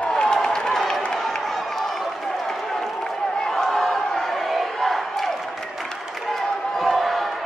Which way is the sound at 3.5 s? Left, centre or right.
Centre.